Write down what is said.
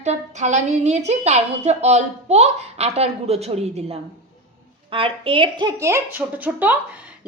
একটা থালা নিয়ে নিয়েছি, তার মধ্যে অল্প আটার গুঁড়ো ছড়িয়ে দিলাম। আর এর থেকে ছোট ছোট।